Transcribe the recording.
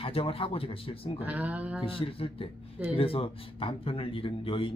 가정을 하고 제가 시를 쓴 거예요. 아. 그 시를 쓸 때. 네. 그래서 남편을 잃은 여인.